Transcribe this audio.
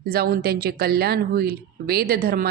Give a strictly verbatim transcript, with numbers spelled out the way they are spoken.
जाऊन त्यांचे कल्याण होईल. वेदधर्मा.